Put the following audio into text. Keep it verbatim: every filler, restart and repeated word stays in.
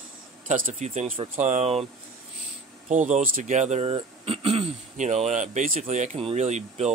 Test a few things for clown, pull those together, you know, and I, basically I can really build.